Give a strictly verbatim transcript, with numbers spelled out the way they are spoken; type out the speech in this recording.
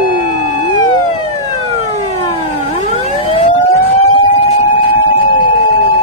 (no speech)